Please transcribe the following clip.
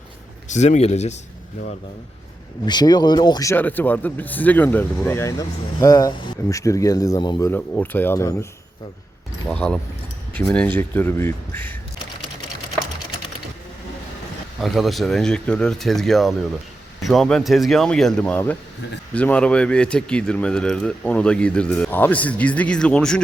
Size mi geleceğiz? Ne vardı abi? Bir şey yok, öyle ok işareti vardı. Size gönderdi bura. Yayında mısın? He. Müşteri geldiği zaman böyle ortaya alıyorsunuz. Tabii. Bakalım kimin enjektörü büyükmüş. Arkadaşlar enjektörleri tezgaha alıyorlar. Şu an ben tezgaha mı geldim abi? Bizim arabaya bir etek giydirmedilerdi. Onu da giydirdiler. Abi siz gizli gizli konuşunca